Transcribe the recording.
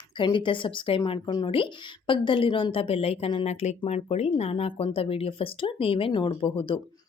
ಖಂಡಿತ ಸಬ್ಸ್ಕ್ರೈಬ್ ಮಾಡ್ಕೊಂಡು ನೋಡಿ. ಪಕ್ಕದಲ್ಲಿರುವಂಥ ಬೆಲ್ಲೈಕನನ್ನು ಕ್ಲಿಕ್ ಮಾಡ್ಕೊಳ್ಳಿ. ನಾನು ಹಾಕುವಂಥ ವೀಡಿಯೋ ಫಸ್ಟು ನೀವೇ ನೋಡಬಹುದು.